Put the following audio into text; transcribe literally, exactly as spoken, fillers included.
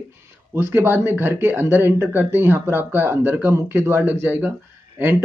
उसके बाद में घर के अंदर एंटर करते हैं, यहाँ पर आपका अंदर का मुख्य द्वार लग जाएगा। एंटर।